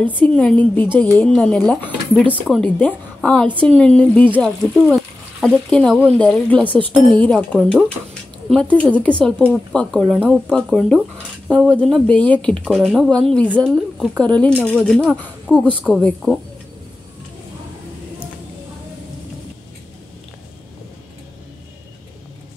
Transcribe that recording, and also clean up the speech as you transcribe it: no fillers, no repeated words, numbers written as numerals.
ಹಲಸಿನ ಹಣ್ಣಿನ ಬೀಜ ಏನು ನಾನೆಲ್ಲ ಬಿಡಿಸ್ಕೊಂಡಿದ್ದೆ, ಆ ಹಲಸಿನ ಹಣ್ಣಿನ ಬೀಜ ಹಾಕ್ಬಿಟ್ಟು ಅದಕ್ಕೆ ನಾವು 1-2 ಗ್ಲಾಸಷ್ಟು ನೀರು ಹಾಕ್ಕೊಂಡು ಮತ್ತು ಅದಕ್ಕೆ ಸ್ವಲ್ಪ ಉಪ್ಪು ಹಾಕ್ಕೊಳ್ಳೋಣ. ಉಪ್ಪು ಹಾಕ್ಕೊಂಡು ನಾವು ಅದನ್ನು ಬೇಯೋಕ್ಕೆ ಇಟ್ಕೊಳ್ಳೋಣ. ಒಂದು ವಿಸಲ್ ಕುಕ್ಕರಲ್ಲಿ ನಾವು ಅದನ್ನು ಕೂಗಿಸ್ಕೋಬೇಕು.